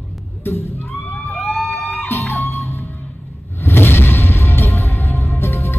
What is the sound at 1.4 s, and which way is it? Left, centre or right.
Vehicle, centre.